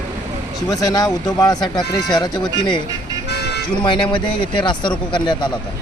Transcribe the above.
शिवसेना उद्धव बाळासाहेब ठाकरे शहराच्या वतीने जून महिन्यामध्ये येथे रास्ता रोको करण्यात आला होता.